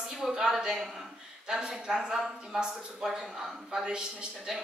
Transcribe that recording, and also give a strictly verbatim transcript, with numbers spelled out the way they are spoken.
Sie wohl gerade denken. Dann fängt langsam die Maske zu bröckeln an, weil ich nicht mehr denken.